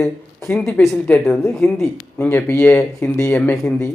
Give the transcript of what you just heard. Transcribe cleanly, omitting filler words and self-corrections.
Hindi facilitator வந்து ஹிந்தி, நீங்கள் BA Hindi, MA Hindi.